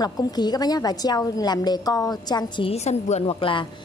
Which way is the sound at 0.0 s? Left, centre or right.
Centre.